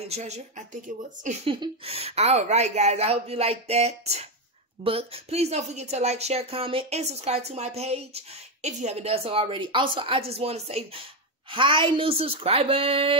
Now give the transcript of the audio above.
Treasure, I think it was. All right, guys. I hope you like that book. Please don't forget to like, share, comment, and subscribe to my page if you haven't done so already. Also, I just want to say hi, new subscribers.